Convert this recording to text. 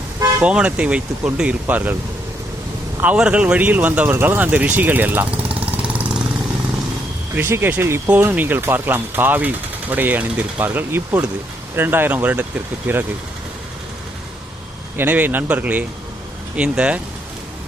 கோமணத்தை வைத்து கொண்டு இருப்பார்கள். அவர்கள் வழியில் வந்தவர்கள் அந்த ரிஷிகள் எல்லாம். ரிஷிகேஷில் இப்போதும் நீங்கள் பார்க்கலாம், காவி உடையை அணிந்திருப்பார்கள் இப்பொழுது 2000 வருடத்திற்கு பிறகு. எனவே நண்பர்களே, இந்த